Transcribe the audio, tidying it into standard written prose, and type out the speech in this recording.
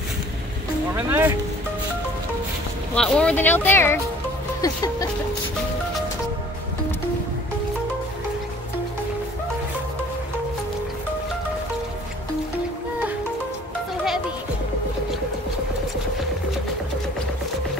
Warm in there? A lot warmer than out there. So heavy.